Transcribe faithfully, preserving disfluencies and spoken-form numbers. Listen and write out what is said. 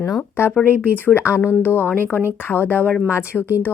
তারপরে এই বিঝুর আনন্দ, অনেক অনেক খাওয়া দাওয়ার মাঝেও কিন্তু।